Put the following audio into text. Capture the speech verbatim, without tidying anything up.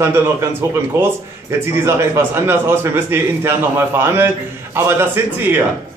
Stand er noch ganz hoch im Kurs. Jetzt sieht die Sache etwas anders aus. Wir müssen hier intern nochmal verhandeln. Aber das sind sie hier.